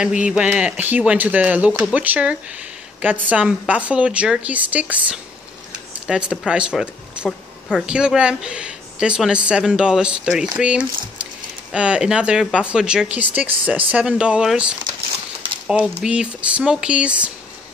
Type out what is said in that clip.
And he went to the local butcher, got some buffalo jerky sticks. That's the price for per kilogram. This one is $7.33. Another buffalo jerky sticks, $7. All beef smokies.